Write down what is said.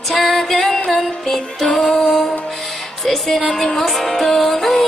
작은 눈빛도 쓸쓸한 네 모습도.